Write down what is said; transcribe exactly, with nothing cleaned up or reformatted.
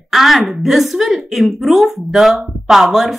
and this will improve the power.